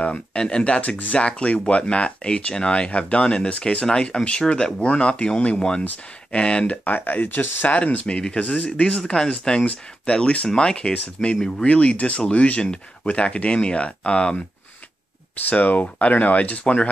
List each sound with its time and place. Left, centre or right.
0.0 s speech: left
0.7 s speech: left; by 4.8 s centre
4.8 s speech: left
6.8 s speech: left
7.7 s speech: left
9.0 s speech: centre
9.6 s speech: left
10.5 s speech: left
15.5 s speech: left